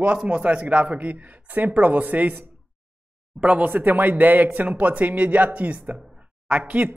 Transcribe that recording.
Gosto de mostrar esse gráfico aqui sempre para vocês, para você ter uma ideia que você não pode ser imediatista. Aqui